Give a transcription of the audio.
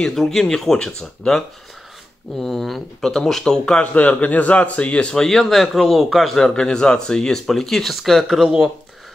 Другим не хочется, да? Потому что у каждой организации есть военное крыло, у каждой организации есть политическое крыло.